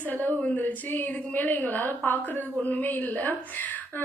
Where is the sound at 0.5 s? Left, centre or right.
Left.